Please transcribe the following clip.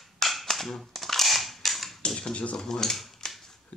Ja. Vielleicht kann ich das auch mal.